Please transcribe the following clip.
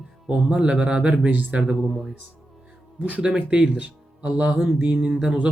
ve onlarla beraber meclislerde bulunmalıyız. Bu şu demek değildir: Allah'ın dininden uzak.